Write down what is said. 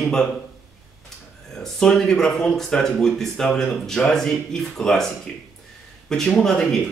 Сольный вибрафон, кстати, будет представлен в джазе и в классике. Почему надо ехать?